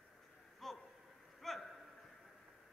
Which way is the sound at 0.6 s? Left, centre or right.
Centre.